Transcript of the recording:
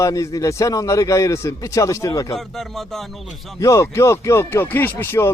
izniyle. Sen onları kayırırsın. Bir çalıştır bakalım. Onlar darmadağın olursam. Yok yok yok yok. Hiçbir şey olmaz.